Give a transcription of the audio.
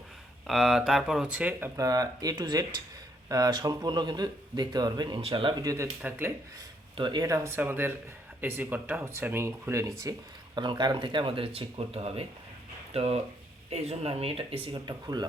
তারপর হচ্ছে আপনারা A to Z সম্পূর্ণ কিন্তু দেখতে পারবেন ইনশাল্লাহ ভিডিওতে থাকলে। তো এটা হচ্ছে আমাদের এসি কর্ডটা হচ্ছে আমি খুলে নিচ্ছি, কারণ কারেন্ট থেকে আমাদের চেক করতে হবে। তো এই জন্য আমি এটা এসি কর্ডটা খুললাম।